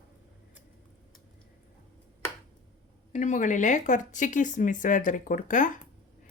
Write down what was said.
ഇതിന് മുകളിൽ കുറച്ച് കിസ്മിസ് വിതറി കൊടുക്കുക.